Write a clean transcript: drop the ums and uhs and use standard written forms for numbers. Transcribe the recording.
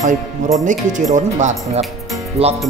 ហើយរន្ធនេះគឺជារន្ធបាទសម្រាប់ lock។